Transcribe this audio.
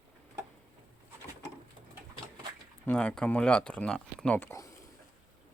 На акумулятор, на кнопку.